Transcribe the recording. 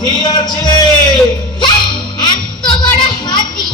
আছে। ধ্যাৎ, এত বড় হাতি।